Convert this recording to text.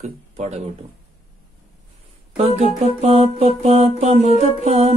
பாட வேண்டும். பக ப ப ப ப மத ப.